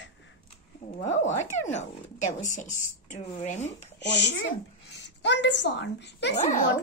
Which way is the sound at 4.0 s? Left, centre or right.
Left.